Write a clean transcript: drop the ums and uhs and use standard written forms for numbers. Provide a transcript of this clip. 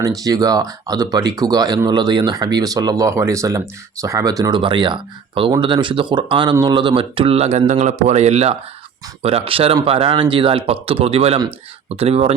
ചെയ്യുക, അത് പഠിക്കുക എന്നുള്ളത് എന്ന് ഹബീബ് സല്ലല്ലാഹു അലൈഹി വസല്ലം സ്വഹാബത്തിനോട് പറയുക. അതുകൊണ്ട് തന്നെ വിശുദ്ധ ഖുർആൻ എന്നുള്ളത് മറ്റുള്ള ഗ്രന്ഥങ്ങളെപ്പോലെയല്ല. ഒരക്ഷരം പാരായണം ചെയ്താൽ 10 പ്രതിഫലം. മുത്തുനബി പറഞ്ഞു.